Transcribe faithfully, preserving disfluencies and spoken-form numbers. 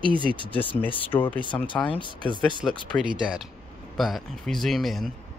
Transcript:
Easy to dismiss strawberries sometimes because this looks pretty dead, but if we zoom in,